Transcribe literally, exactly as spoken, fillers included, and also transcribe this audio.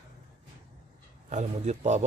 على مود يتطابق.